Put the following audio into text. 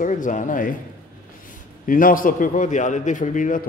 Reggiana e il nostro più cordiale defibrillatore.